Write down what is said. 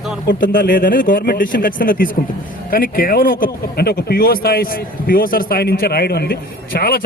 అనుకుంటుందా లేదనేది government decision ఖచ్చితంగా తీసుకుంటుంది. కానీ కేవలం ఒక పిఓ స్థాయి, పిఓసార్ స్థాయి నుంచే రాయడం అనేది చాలా.